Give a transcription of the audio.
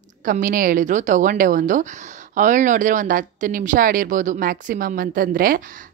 ಕಮ್ಮಿನೇ ಹೇಳಿದರು, ತೊಗೊಂಡೆ ಒಂದು. ಅವಳು ನೋಡಿದ್ರೆ ಒಂದು 10 ನಿಮಿಷ ಆಡಿರ್ಬೋದು ಮ್ಯಾಕ್ಸಿಮಮ್ ಅಂತಂದರೆ.